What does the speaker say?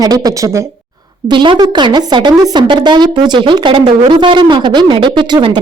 நடைபெற்றது. விழாவுக்கான சடங்கு சம்பிரதாய பூஜைகள் கடந்த ஒரு வாரமாகவே நடைபெற்று வந்தன.